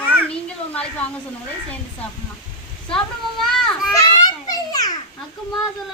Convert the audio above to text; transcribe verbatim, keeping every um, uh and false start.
நீங்களும் ஒரு நாளைக்கு வாங்க சொன்னாங்களே, சேர்ந்து சாப்பிடலாம். சாப்பிடுவோமா? அக்குமா சொல்ல.